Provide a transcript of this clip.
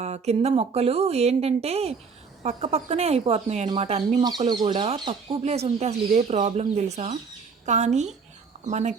కింద మొక్కలు ఏంటంటే పక్క పక్కనే అయిపోతున్నాయి అనమాట అన్ని మొక్కలు కూడా. తక్కువ ప్లేస్ ఉంటే అసలు ఇదే ప్రాబ్లం తెలుసా. కానీ మనకి.